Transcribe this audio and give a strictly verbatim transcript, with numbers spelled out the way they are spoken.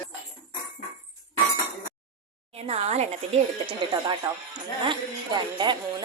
ഞാൻ നാലെണ്ണത്തിന്റെ എടുത്തിട്ടുണ്ട് കേട്ടോ. അതാട്ടോ, ഒന്ന്, രണ്ട്, മൂന്ന്.